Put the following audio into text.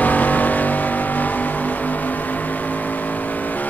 (no speech)